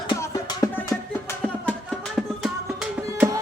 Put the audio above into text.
రాసకొండ ఎత్తిపోతల పథకమంటూ సాగుతుంది.